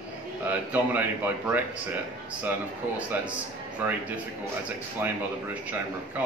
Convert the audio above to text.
Dominated by Brexit, so and of course that's very difficult, as explained by the British Chamber of